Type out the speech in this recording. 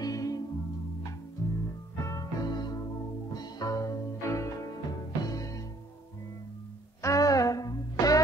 I'm